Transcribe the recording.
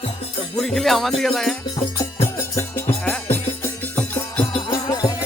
বুড়ি খেলে আমার দিকে লাগে। হ্যাঁ।